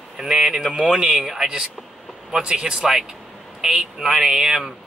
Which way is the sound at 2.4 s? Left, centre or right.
Right.